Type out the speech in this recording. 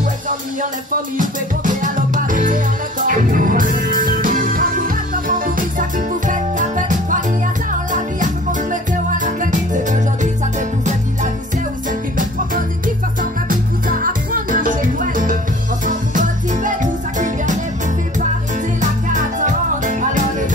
Wè zanmi anlè fanmi, ou pé konté, alò pa rété anlè kò'w. Pran kouraj, pa pran bouki, sa ki pou fèt ka fèt. Pa ni aza an lavi, a fè pou mété'w a la fèt. Sé ke jòdi sa té pou fèt, di lavi sé ou sèl ki mèt. Pran pozitif, fason ka viv pou sa, aprann maché dwèt. Ansanm pou motivé tout sa ki byen né pou viv, pa rété la ka atann. Alò lévé.